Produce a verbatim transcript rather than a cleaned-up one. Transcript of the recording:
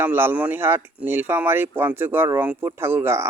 Lalmonirhat, Nilphamari, Panchagarh, Rangpur, Thakurgaon.